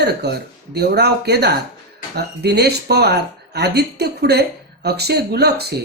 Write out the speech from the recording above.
Devrao Kedar, Dinesh Pawar, Aditya Khude, Akshay गुलक्षे.